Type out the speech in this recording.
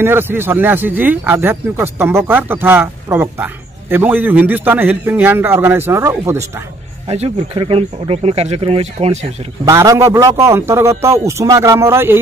ଶ୍ରୀ ସନ୍ନ୍ୟାସୀଜୀ ଆଧ୍ୟାତ୍ମିକ ସ୍ତମ୍ଭକାର ତଥା ପ୍ରବକ୍ତା ଏବଂ ଏଇ ଯେଉଁ ହିନ୍ଦୁସ୍ତାନ ହେଲ୍ପିଂ ହ୍ୟାଣ୍ଡ ଅର୍ଗାନାଇଜେସନର ଉପଦେଷ୍ଟା। ଆଜି ଯେଉଁ ବୃକ୍ଷରୋପଣ କାର୍ଯ୍ୟକ୍ରମ ହୋଇଛି, କ'ଣ ସେ ବିଷୟରେ? ବାରଙ୍ଗ ବ୍ଲକ ଅନ୍ତର୍ଗତ ଉଷୁମା ଗ୍ରାମର।